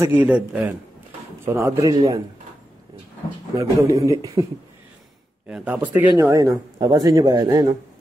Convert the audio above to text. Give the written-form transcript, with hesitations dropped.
Sa gilid, ayan. So, naka-drill yan. Nagalaw ni Uni. Ayan. Tapos tignan nyo, ayan o. Napansin nyo ba yan? Ayan o.